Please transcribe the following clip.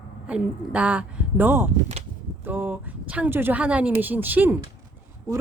아니면 나, 너, 또 창조주 하나님이신 신.